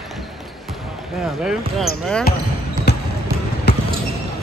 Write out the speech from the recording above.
Yeah, baby. Yeah, man.